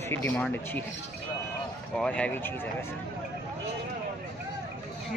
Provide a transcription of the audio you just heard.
इसकी डिमांड अच्छी है, बहुत हैवी चीज़ है वैसे।